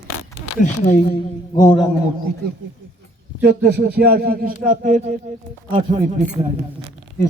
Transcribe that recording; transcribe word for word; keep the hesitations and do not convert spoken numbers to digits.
কৃষ্ণ এই গৌরাঙ্গ মূর্তিতে চোদ্দশো ছিয়াশি খ্রিস্টাব্দের আঠারোই ফেব্রুয়ারি।